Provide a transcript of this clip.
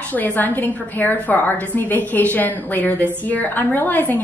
Actually, as I'm getting prepared for our Disney vacation later this year, I'm realizing